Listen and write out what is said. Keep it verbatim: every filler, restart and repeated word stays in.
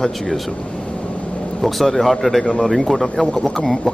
హత్య కేసు, ఒకసారి heart attack అన్నారు, ఇంకోటి అన్నారు. ఒక ఒక.